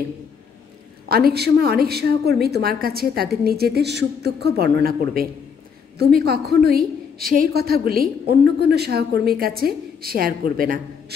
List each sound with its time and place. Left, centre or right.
1.0 s a woman's voice: right